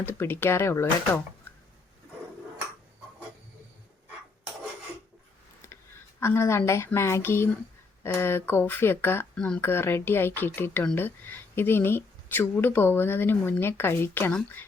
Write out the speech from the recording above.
പിടിക്കാറേ ഉള്ളൂ കേട്ടോ. അങ്ങനെ തണ്ടേ മാഗിയും കോഫിയൊക്കെ നമുക്ക് റെഡിയായി കിട്ടിയിട്ടുണ്ട്. ഇതിനി ചൂട് പോകുന്നതിന് മുന്നേ കഴിക്കണം.